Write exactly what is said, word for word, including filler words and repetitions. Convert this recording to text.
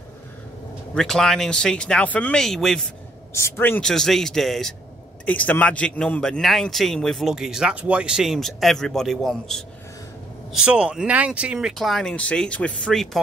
Reclining seats. Now for me, with Sprinters these days, it's the magic number, nineteen with luggage. That's what it seems everybody wants. So nineteen reclining seats with three point